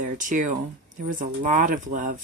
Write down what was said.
There too. There was a lot of love.